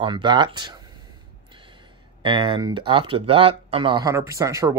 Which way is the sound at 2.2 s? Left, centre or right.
Right.